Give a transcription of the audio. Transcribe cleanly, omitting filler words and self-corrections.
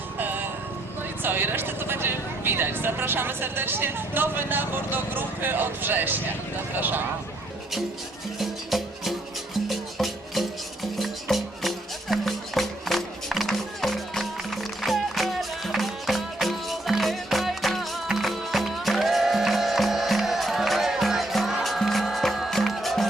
No i co? I resztę to będzie widać. Zapraszamy serdecznie. Nowy nabór do grupy od września. Zapraszamy.